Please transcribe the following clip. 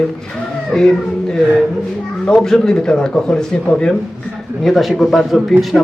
No obrzydliwy ten alkohol jest, nie powiem. Nie da się go bardzo pić.